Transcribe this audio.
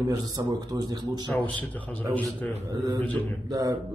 Между собой, кто из них лучше. Ауситы, хазраджиты в Медине. Да.